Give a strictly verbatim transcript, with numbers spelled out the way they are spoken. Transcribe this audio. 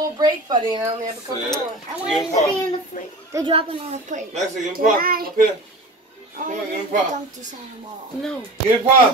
Little break, buddy, and I only have a couple more. I want it to be in the plate. They're dropping on the plate. Maxie, give me paw. Up here. Come on, give me paw. Dunk this on the wall. No. Give me paw.